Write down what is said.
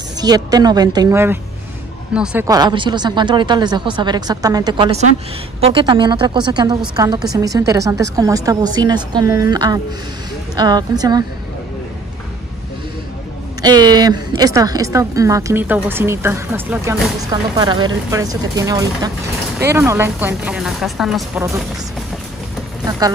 7.99. No sé cuál, a ver si los encuentro ahorita les dejo saber exactamente cuáles son. Porque también otra cosa que ando buscando que se me hizo interesante es como esta bocina, es como un, ¿cómo se llama? Esta maquinita o bocinita, es la que ando buscando para ver el precio que tiene ahorita, pero no la encuentro. Miren, acá están los productos. Acá.